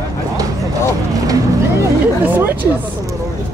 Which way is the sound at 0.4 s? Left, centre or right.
Right.